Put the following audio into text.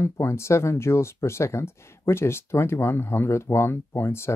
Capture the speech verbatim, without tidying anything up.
point seven joules per second, which is twenty-one hundred one point seven.